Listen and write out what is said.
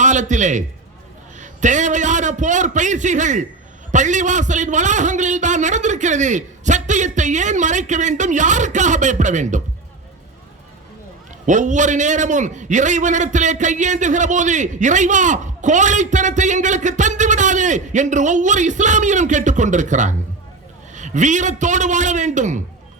காலத்திலே தேவையான போர் பயிற்சிகள் பள்ளிவாசலின் வளாகங்களில் தான் நடந்திருக்கிறது. சத்தியத்தை ஏன் மறைக்க வேண்டும்? யாருக்காக பயப்பட வேண்டும்? ஒவ்வொரு நேரமும் இறைவனிடத்திலே கையேந்துகிற போது, இறைவா கோழைத்தனத்தை எங்களுக்கு தந்து விடாதே என்று ஒவ்வொரு இஸ்லாமியனும் கேட்டுக்கொண்டிருக்கிறான். வீரத்தோடு வாழ வேண்டும்.